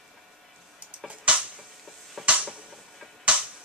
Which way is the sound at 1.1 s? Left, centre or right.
Right.